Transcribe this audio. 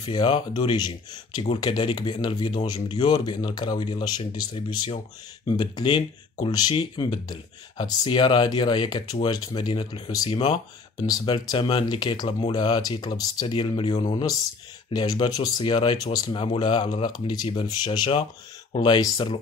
فيها d'origine. تيقول كذلك بان ال vidange مديور، بان الكراوي ديال la chaîne distribution مبدلين، كلشي مبدل. هاد السيارة هادي راهي كتواجد في مدينة الحسيمه. بالنسبة للثمن اللي كيطلب مولاها تيطلب 6 ديال المليون ونص. اللي عجباتو السيارة يتواصل مع مولاها على الرقم اللي تيبان في الشاشة، والله يسر.